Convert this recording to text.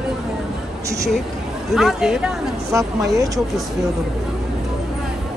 Çiçek üretip satmayı çok istiyordum.